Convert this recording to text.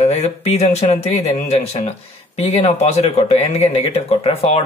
ಇದು P junction ಅಂತೀವಿ, ಇದು ಎನ್ ಜಂಕ್ಷನ್. ಪಿಗೆ ನಾವು ಪಾಸಿಟಿವ್ ಕೊಟ್ಟು ಎನ್ಗೆ ನೆಗೆಟಿವ್ ಕೊಟ್ಟರೆ ಫಾರ್ವರ್ಡ್.